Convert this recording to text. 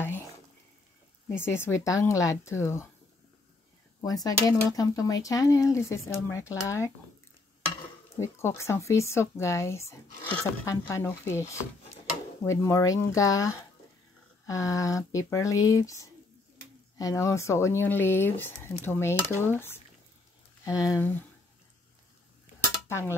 This is with tanglad too. Once again, welcome to my channel. This is Elmer Clark. We cook some fish soup, guys. It's a panpano fish with moringa, pepper leaves, and also onion leaves and tomatoes and tanglad.